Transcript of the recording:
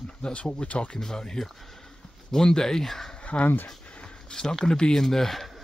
That's what we're talking about here. One day, and it's not going to be in the